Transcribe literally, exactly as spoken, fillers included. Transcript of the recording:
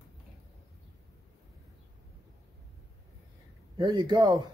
There you go.